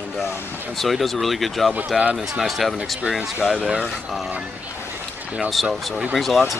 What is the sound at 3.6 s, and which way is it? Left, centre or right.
Speech, right.